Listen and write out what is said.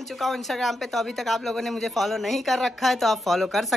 चुका हूँ इंस्टाग्राम पे, तो अभी तक आप लोगों ने मुझे फॉलो नहीं कर रखा है तो आप फॉलो कर सकते।